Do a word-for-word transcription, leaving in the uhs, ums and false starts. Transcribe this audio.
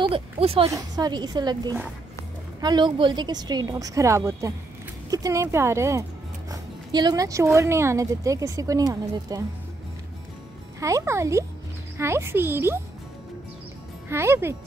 लोग, ओ sorry sorry इसे लग गई। हाँ, लोग बोलते कि स्ट्रीट डॉग्स ख़राब होते हैं। कितने प्यारे हैं ये लोग ना, चोर नहीं आने देते, किसी को नहीं आने देते हैं। Hi Molly, hi sweetie, hi।